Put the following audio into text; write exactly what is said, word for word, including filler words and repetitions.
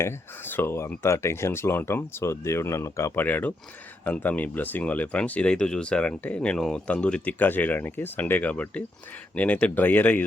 So అంతా టెన్షన్స్లో ఉంటాం. So దేవుడు నన్ను కాపాడాడు, అంతా మీ బ్లెస్సింగ్ వల్లే ఫ్రెండ్స్. ఇదైతే చూసారంటే నేను తందూరి తిక్కా చేయడానికి సండే కాబట్టి నేనైతే డ్రయ్యరే.